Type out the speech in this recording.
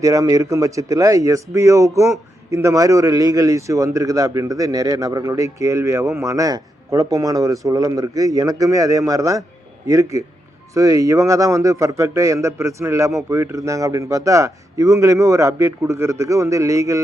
தெரியாமல் இருக்கும் பட்சத்தில் எஸ்பிஓவுக்கும் இந்த மாதிரி ஒரு லீகல் இஷ்யூ வந்திருக்குதா அப்படின்றது நிறைய நபர்களுடைய கேள்வியாகவும் மன குழப்பமான ஒரு சூழலும் இருக்குது. எனக்குமே அதே மாதிரி தான் இருக்குது. ஸோ இவங்க தான் வந்து பர்ஃபெக்டாக எந்த பிரச்சனையும் இல்லாமல் போயிட்டு இருந்தாங்க அப்படின்னு பார்த்தா இவங்களுமே ஒரு அப்டேட் கொடுக்கறதுக்கு வந்து லீகல்.